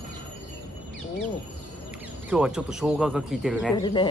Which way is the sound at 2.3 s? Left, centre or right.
Centre.